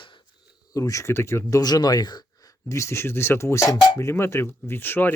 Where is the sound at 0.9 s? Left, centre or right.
Left.